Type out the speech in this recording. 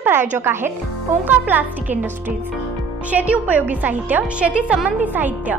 प्रायोजक आहेत ओंकार plastic industries. शेती उपयोगी साहित्य, शेती संबंधी साहित्य.